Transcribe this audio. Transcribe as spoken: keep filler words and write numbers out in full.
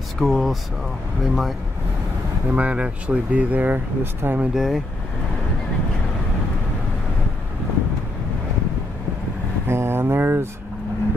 School, so they might they might actually be there this time of day. And there's